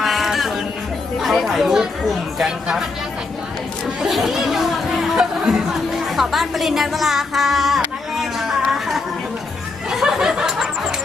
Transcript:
เชิญเข้าถ่ายรูปกลุ่มกันครับ ขอบ้านปริญญาวราค่ะ บ้านแรกนะคะ